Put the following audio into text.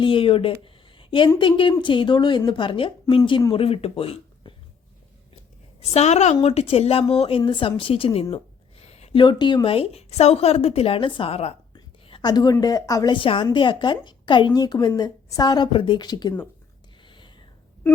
ലിയയോട് എന്തെങ്കിലും ചെയ്തോളൂ എന്ന് പറഞ്ഞ് മിൻജിൻ മുറി വിട്ടുപോയി. സാറ അങ്ങോട്ട് ചെല്ലാമോ എന്ന് സംശയിച്ചു നിന്നു. ലോട്ടിയുമായി സൗഹാർദ്ദത്തിലാണ് സാറ. അതുകൊണ്ട് അവളെ ശാന്തയാക്കാൻ കഴിഞ്ഞേക്കുമെന്ന് സാറ പ്രതീക്ഷിക്കുന്നു.